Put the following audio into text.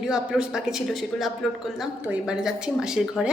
Video upload বাকি ছিল, সেগুলো আপলোড করলাম। তো এবারে যাচ্ছি মাসির ঘরে।